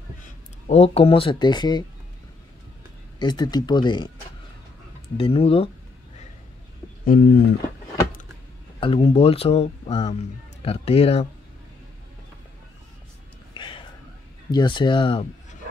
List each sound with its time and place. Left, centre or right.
0.2 s speech: left
3.2 s speech: centre
5.1 s speech: left
7.1 s speech: left
8.7 s speech: left
13.6 s a sound: centre
14.5 s speech: centre